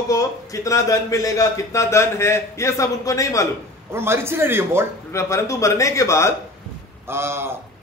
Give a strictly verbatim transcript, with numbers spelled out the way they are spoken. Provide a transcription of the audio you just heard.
को कितना धन मिलेगा, कितना धन है, ये सब उनको नहीं मालूम। അപ്പോൾ മരിച്ചു കഴിയുമ്പോൾ परंतु मरने के बाद ആ,